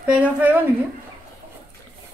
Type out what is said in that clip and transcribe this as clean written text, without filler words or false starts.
ପିଆଜ ଖାଇବନି କି?